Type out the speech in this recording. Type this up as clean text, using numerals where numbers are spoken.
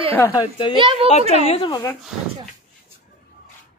अच्छा ये तो पकड़।